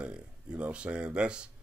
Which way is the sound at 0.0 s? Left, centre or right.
Centre.